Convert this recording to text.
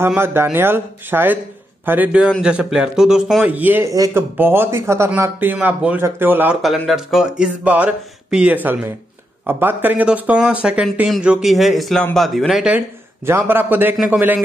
Ahmad Daniel, Shahid Fariduddin जैसे player. तो दोस्तों ये एक बहुत ही खतरनाक टीम आप बोल सकते हो लाहौर कलंदर्स को इस बार PSL में। अब बात करेंगे दोस्तों सेकंड टीम जो कि है इस्लामाबाद यूनाइटेड, जहां पर आपको देखने को मिलेंगे।